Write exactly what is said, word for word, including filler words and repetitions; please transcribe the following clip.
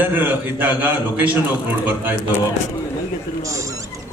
ಇದ್ದಾಗ ಲೊಕೇಶನ್ ಹೋಗಿ ನೋಡಿ ಬರ್ತಾ ಇದ್ದು.